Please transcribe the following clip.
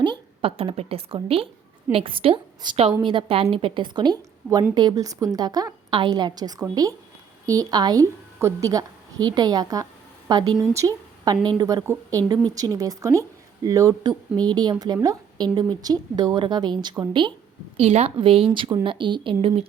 పక్కన పెట్టేసుకోండి. Next stove మీద ప్యాన్ని పెట్టేసుకొని 1 టేబుల్ స్పూన్ దాకా ఆయిల్ యాడ్ చేసుకోండి. ఈ ఆయిల్ కొద్దిగా హీట్ అయ్యాక 10 నుంచి 12 వరకు ఎండుమిర్చిని వేసుకొని లో టు మీడియం ఫ్లేమ్లో ఎండుమిర్చి దోరగా వేయించుకోండి. ఇలా వేయించుకున్న ఈ ఎండుమిర్చి.